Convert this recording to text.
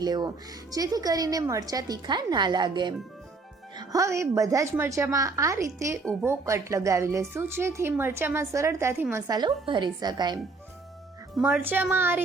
લેવો, જેથી કરીને મરચાં તીખા ના લાગે. હવે બધા જ મરચાંમાં આ રીતે ઊભો કટ લગાવી લેશું, જેથી મરચાંમાં સરળતાથી મસાલો ભરી શકાય. મરચાંમાં આ